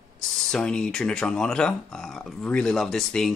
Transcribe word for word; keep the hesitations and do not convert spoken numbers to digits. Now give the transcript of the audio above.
Sony Trinitron monitor. Uh, I really love this thing.